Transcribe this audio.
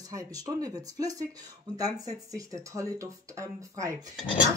Halbe Stunde wird es flüssig und dann setzt sich der tolle Duft frei.